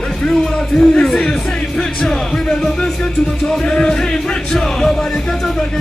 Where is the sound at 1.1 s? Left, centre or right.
Centre.